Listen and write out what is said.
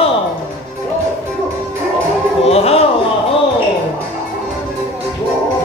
와호, 와호.